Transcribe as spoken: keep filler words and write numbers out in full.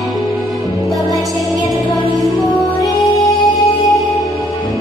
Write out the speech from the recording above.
Bo jak wiatr goni chmury.